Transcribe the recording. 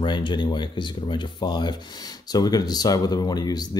Range anyway, because he's got a range of 5. So we've got to decide whether we want to use